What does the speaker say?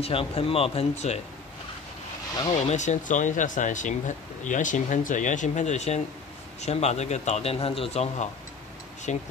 枪喷帽喷嘴，然后我们先装一下圆形喷嘴，圆形喷嘴先把这个导电探头装好，先。